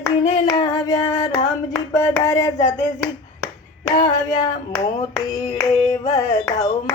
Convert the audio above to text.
સીતાજીને લાવ્યા, રામજી પધાર્યા સાથે સીતા લાવ્યા. મોતીડે વધાવ.